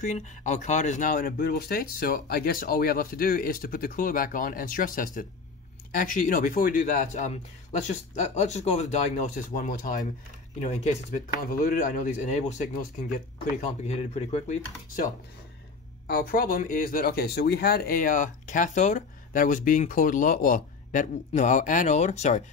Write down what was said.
Our card is now in a bootable state, so I guess all we have left to do is to put the cooler back on and stress test it. Actually, you know, before we do that, let's just go over the diagnosis one more time, you know, in case it's a bit convoluted. I know these enable signals can get pretty complicated pretty quickly. So our problem is that, okay, so we had a cathode that was being pulled low, well, our anode, sorry.